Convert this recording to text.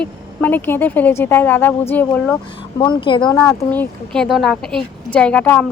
মানে কেঁদে ফেলেছি। তাই দাদা বুঝিয়ে বলল, বোন কেঁদো না, তুমি কেঁদো না, এই জায়গাটা।